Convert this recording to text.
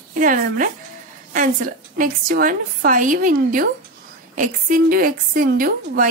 ഇതാണ് നമ്മുടെ answer. Next one, 5 into x into x into y.